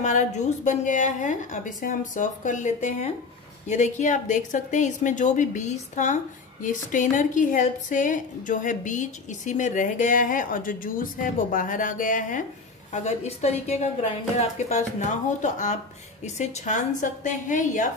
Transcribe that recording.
हमारा जूस बन गया है, अब इसे हम सर्व कर लेते हैं। ये देखिए, आप देख सकते हैं इसमें जो भी बीज था ये स्ट्रेनर की हेल्प से जो है बीज इसी में रह गया है और जो जूस है वो बाहर आ गया है। अगर इस तरीके का ग्राइंडर आपके पास ना हो तो आप इसे छान सकते हैं या